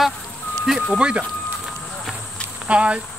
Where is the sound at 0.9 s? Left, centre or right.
Centre.